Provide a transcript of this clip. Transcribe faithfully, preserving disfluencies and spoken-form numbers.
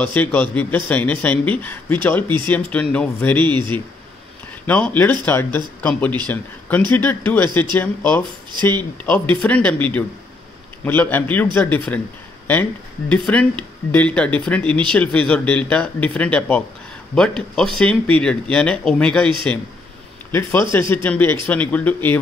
Cos A cos B plus sin A sin B, which all P C M students know very easy. Now let us start the composition. Consider two S H M of say of different amplitude. Matlab amplitudes are different and different delta, different initial phase or delta, different epoch, but of same period, yani omega is same. Let first S H M be x one equal to A.